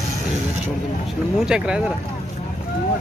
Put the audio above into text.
ये छोड़ दो माशाल्लाह, मुँह चेक कराए ज़रा।